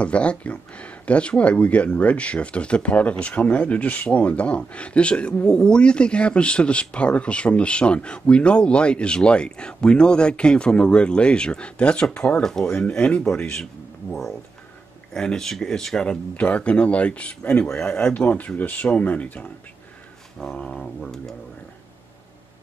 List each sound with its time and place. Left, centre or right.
0.0 s speech: centre
15.1 s speech: centre
18.0 s speech: centre
20.3 s speech: centre